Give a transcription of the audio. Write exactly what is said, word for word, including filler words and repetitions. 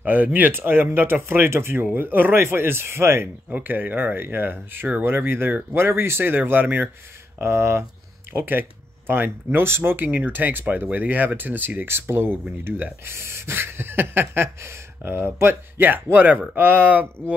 Uh, Niet, I am not afraid of you. A rifle is fine. Okay, all right, yeah, sure. Whatever you there, whatever you say there, Vladimir. Uh, okay, fine. No smoking in your tanks, by the way. They have a tendency to explode when you do that. uh, but yeah, whatever. Uh,